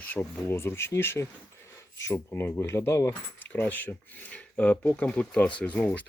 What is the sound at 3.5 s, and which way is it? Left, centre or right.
Speech, left.